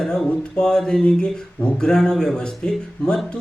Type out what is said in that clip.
ಉತ್ಪಾದನೆಗೆ ಉಗ್ರಾಣ ವ್ಯವಸ್ಥೆ ಮತ್ತು.